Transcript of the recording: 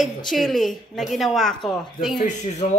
Chili na ginawa ko. The fish is alive.